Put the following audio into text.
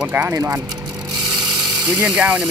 Con cá nên nó ăn. Tuy nhiên cái ao nhà